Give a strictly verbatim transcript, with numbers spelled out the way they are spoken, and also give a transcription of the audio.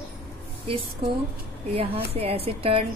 इसको यहाँ से ऐसे टर्न।